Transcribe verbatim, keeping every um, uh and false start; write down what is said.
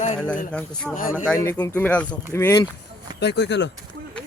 লা ইলাহা ইল্লা আনতা সুবহানাকা ইন্নী কুনতু মিনাজ জালিমিন। ভাই, কই গেল?